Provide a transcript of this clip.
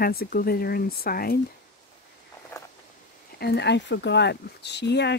Has a glitter inside. And I forgot, she